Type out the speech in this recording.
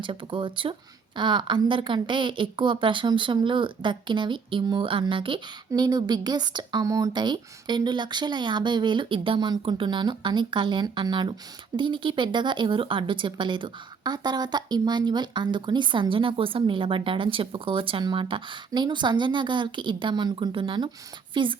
చెప్పుకోవచ్చు. అందరికంటే ఎక్కువ ప్రశంసలు దక్కినవి ఇమ్ము అన్నకి. నేను బిగ్గెస్ట్ అమౌంట్ అయి 2,50,000 ఇద్దామనుకుంటున్నాను అని కళ్యాణ్ అన్నాడు. దీనికి పెద్దగా ఎవరు అడ్డు చెప్పలేదు. ఆ తర్వాత ఇమాన్యువల్ అందుకుని సంజన కోసం నిలబడ్డాడని చెప్పుకోవచ్చు అనమాట. నేను సంజన గారికి ఇద్దామనుకుంటున్నాను.